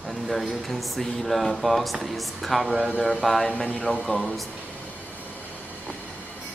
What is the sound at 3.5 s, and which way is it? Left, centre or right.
Speech, left.